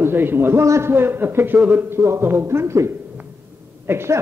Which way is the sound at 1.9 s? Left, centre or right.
Right.